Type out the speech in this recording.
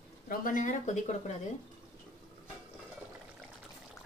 ரொம்ப நேரம் கொதிக்கூடக்கூடாது.